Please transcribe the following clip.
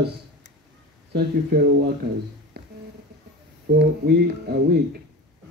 Such fellow workers, for we are weak.